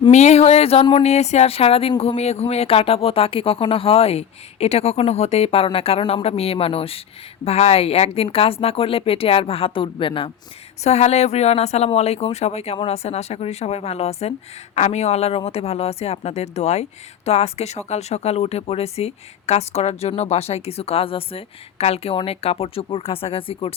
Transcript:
মেয়ে হয়ে জন্ম নিয়েছি আর সারাদিন ঘুমিয়ে ঘুমিয়ে কাটাবো তা কি কখনো হয়? এটা কখনো হতেই পারো না, কারণ আমরা মেয়ে মানুষ। ভাই, একদিন কাজ না করলে পেটে আর ভাত উঠবে না। So hello everyone, আসসালামু আলাইকুম। সবাই কেমন আছেন? আশা করি সবাই ভালো আছেন। আমিও আল্লাহর রহমতে ভালো আছি আপনাদের দোয়ায়। তো আজকে সকাল সকাল উঠে পড়েছি কাজ করার জন্য। বাসায় কিছু কাজ আছে। কালকে অনেক কাপড় চোপড় খাসাখাসি করছি।